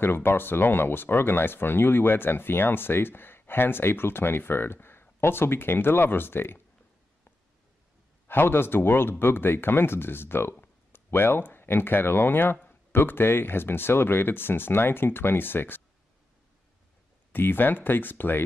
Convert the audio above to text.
Of Barcelona was organized for newlyweds and fiancés, hence April 23rd also became the Lovers' Day. How does the World Book Day come into this, though? Well, in Catalonia, Book Day has been celebrated since 1926. The event takes place